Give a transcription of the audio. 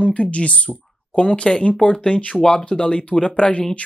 Muito disso. Como que é importante o hábito da leitura pra gente.